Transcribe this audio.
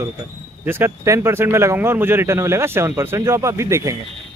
रुपये, जिसका 10% मैं लगाऊंगा और मुझे रिटर्न मिलेगा 7%, जो आप अभी देखेंगे।